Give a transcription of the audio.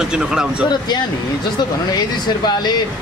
चिन्ह खडा हुन्छ। तर त्यहाँ नि जस्तो भनौँ न एजी शेर्पाले।